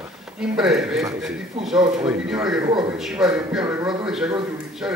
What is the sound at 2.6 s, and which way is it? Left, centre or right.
Speech, centre.